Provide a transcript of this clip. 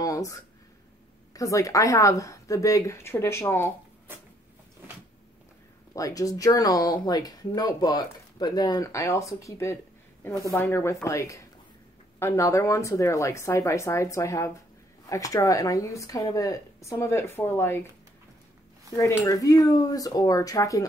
Because like I have the big traditional like just journal, like notebook, but then I also keep it in with a binder with like another one, so they're like side by side, so I have extra, and I use kind of it, some of it for like writing reviews or tracking.